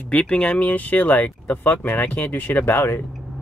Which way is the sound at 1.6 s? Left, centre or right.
Left.